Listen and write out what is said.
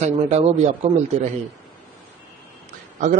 Assignment है वो भी आपको मिलते रहे। अगर